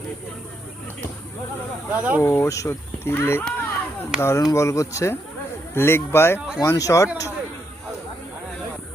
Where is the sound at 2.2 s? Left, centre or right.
Left.